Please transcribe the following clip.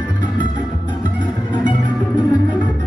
(no speech)